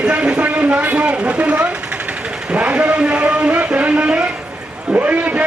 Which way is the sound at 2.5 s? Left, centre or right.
Right.